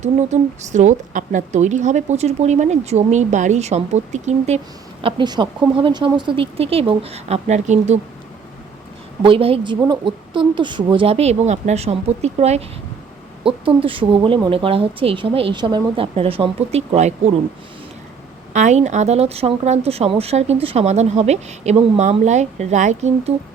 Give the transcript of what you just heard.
নতুন নতুন স্রোত আপনার তৈরি হবে প্রচুর পরিমাণে। জমি, বাড়ি, সম্পত্তি কিনতে আপনি সক্ষম হবেন সমস্ত দিক থেকে এবং আপনার কিন্তু বৈবাহিক জীবনও অত্যন্ত শুভ যাবে এবং আপনার সম্পত্তি ক্রয় অত্যন্ত শুভ বলে মনে করা হচ্ছে এই সময়। এই সময়ের মধ্যে আপনারা সম্পত্তি ক্রয় করুন। আইন আদালত সংক্রান্ত সমস্যার কিন্তু সমাধান হবে এবং মামলায় রায় কিন্তু।